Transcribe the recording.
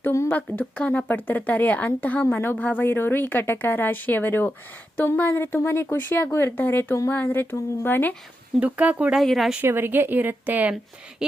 ತುಂಬ ದುಃಖನ ಪಡ್ತಿರ್ತಾರೆ. ಅಂತಹ ಮನೋಭಾವ ಇರೋರು ಈ ಕಟಕ ರಾಶಿಯವರು. ತುಂಬ ಅಂದರೆ ತುಂಬಾ ಖುಷಿಯಾಗೂ ಇರ್ತಾರೆ, ತುಂಬ ಅಂದರೆ ತುಂಬಾ ದುಃಖ ಕೂಡ ಈ ರಾಶಿಯವರಿಗೆ ಇರುತ್ತೆ.